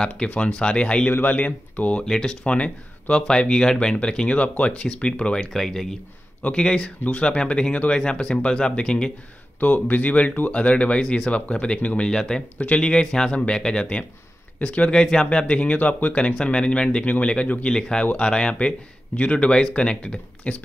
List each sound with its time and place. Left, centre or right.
0.1 s speech: left
2.0 s speech: centre
2.4 s speech: left
5.5 s speech: centre
9.6 s speech: left; by 12.4 s centre
12.5 s speech: left
15.0 s speech: centre